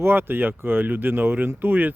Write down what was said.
Як людина орієнтується.